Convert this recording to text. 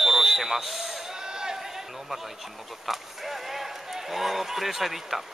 フォローしてます。ノーマルの位置に戻った。おー、プレーサイドいった。